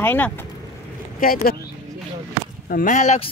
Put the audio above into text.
होइन। महालक्ष्मी।